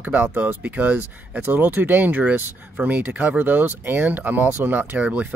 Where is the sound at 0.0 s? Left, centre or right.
Right.